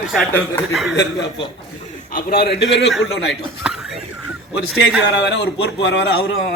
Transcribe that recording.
Short temper ரெண்டு பேருமே. அப்போ அப்புறம் ரெண்டு பேருமே கூல் டவுன் ஆகிட்டோம். ஒரு ஸ்டேஜ் வர வர, ஒரு பொறுப்பு வர வர அவரும்.